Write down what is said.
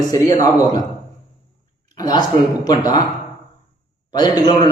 சரியாக ஞாபகம் வரல. அந்த ஹாஸ்பிட்டல் புக் பண்ணிட்டான். 18 கிலோமீட்டர்.